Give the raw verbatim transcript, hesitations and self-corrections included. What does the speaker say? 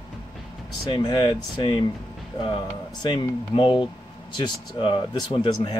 Same head, same, uh, same mold, just uh, this one doesn't have.